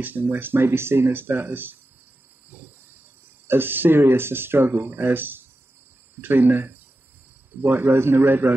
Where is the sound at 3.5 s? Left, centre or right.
Right.